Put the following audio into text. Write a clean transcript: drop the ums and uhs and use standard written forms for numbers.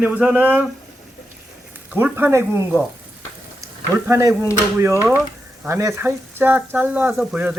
우선은 돌판에 구운 거, 돌판에 구운 거고요. 안에 살짝 잘라서 보여드릴게요.